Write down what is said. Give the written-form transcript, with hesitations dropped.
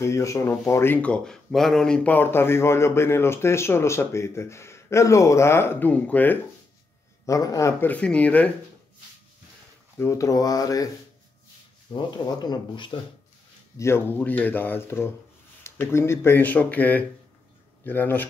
Io sono un po' rinco, ma non importa, vi voglio bene lo stesso, lo sapete. E allora, dunque, per finire, devo trovare, non ho trovato una busta di auguri ed altro, e quindi penso che gliela nascondo.